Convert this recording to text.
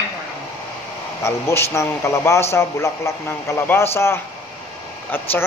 Talbos ng kalabasa, bulaklak ng kalabasa, at saka